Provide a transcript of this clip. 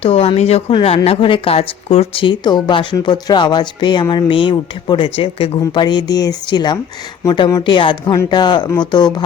তো আমি যখন রান্নাঘরে কাজ করছি তো বাসনপত্র আওয়াজ পেয়ে আমার মেয়ে উঠে পড়েছে, ওকে ঘুম পাড়িয়ে দিয়ে এসেছিলাম। মোটামুটি আধ ঘন্টা মতো।